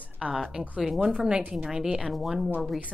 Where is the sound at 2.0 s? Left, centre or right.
Centre.